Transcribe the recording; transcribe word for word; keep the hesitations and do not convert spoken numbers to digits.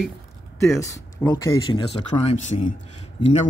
This location as a crime scene. You never